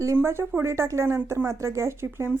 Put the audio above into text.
लिंबाच्या फोडी टाकल्यानंतर मात्र गॅसची फ्लेम